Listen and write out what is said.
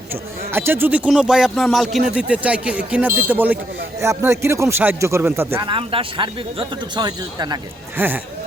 আচ্ছা, যদি কোনো ভাই আপনার মাল কিনে দিতে চায়, কিনে দিতে বলে, আপনারা কীরকম সাহায্য করবেন তাদের? কারণ আমরা সার্বিক যতটুকু সহযোগিতা লাগে। হ্যাঁ হ্যাঁ।